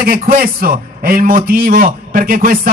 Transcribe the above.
Che questo è il motivo perché questa